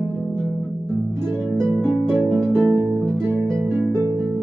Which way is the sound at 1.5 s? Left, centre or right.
Right.